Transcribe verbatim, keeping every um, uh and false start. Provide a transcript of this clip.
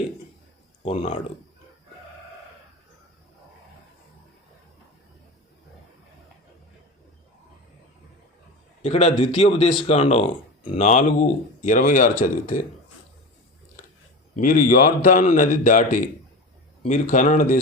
ఉన్నాడు. ఇక్కడ ద్వితీయోపదేశకాండం నాలుగు ఇరవై ఆరు చదివితే, మీరు యొర్దాను నది దాటి మీరు కనాను దేశ.